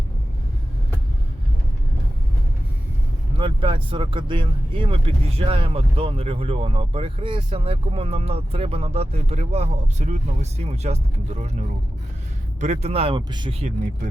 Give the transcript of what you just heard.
05:41, і ми під'їжджаємо до нерегульованого перехрестя, на якому нам треба надати перевагу абсолютно усім учасникам дорожнього руху. Перетинаємо пішохідний